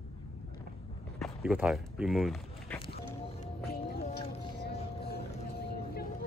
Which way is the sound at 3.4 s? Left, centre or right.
Left.